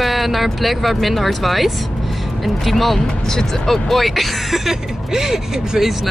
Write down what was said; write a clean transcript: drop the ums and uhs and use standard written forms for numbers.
Naar een plek waar het minder hard waait. En die man zit... Oh, hoi. Ik wees naar.